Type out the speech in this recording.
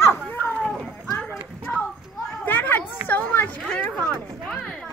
That had so much curve on it.